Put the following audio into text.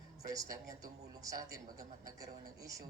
First time niyang tumulong sa atin bagamat nagkaroon ng issue.